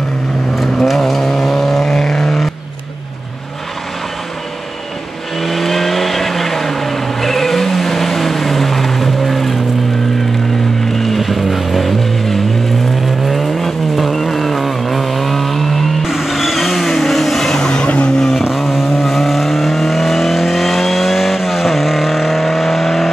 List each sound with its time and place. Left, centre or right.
0.6 s vehicle: centre
5.4 s vehicle: centre
10.9 s vehicle: centre
17.6 s vehicle: left
18.4 s vehicle: centre